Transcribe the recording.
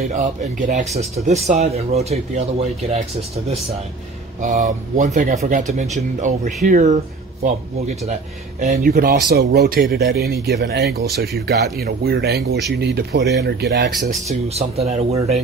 Up and get access to this side, and rotate the other way, get access to this side. One thing I forgot to mention over here, well, we'll get to that. And you can also rotate it at any given angle. So if you've got, weird angles you need to put in or get access to something at a weird angle,